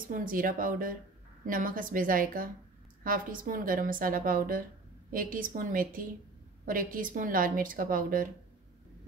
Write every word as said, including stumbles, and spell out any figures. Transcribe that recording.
Spoon ज़ीरा powder, नमक हस्बे ज़ायका, half tea spoon गरम मसाला पाउडर, एक टीस्पून मेथी और एक टीस्पून लाल मिर्च का पाउडर।